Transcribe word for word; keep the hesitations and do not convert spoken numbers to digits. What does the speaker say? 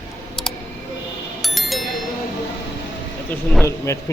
এত সুন্দর ম্যাট।